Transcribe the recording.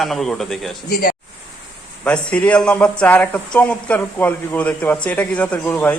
4 নম্বর গরুটা দেখে আসি। জি। ভাই, সিরিয়াল নাম্বার 4 একটা চমৎকার কোয়ালিটি গরু দেখতে পাচ্ছি। এটা কি জাতের গরু ভাই?